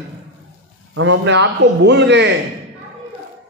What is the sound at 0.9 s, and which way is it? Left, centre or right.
A man's voice, right.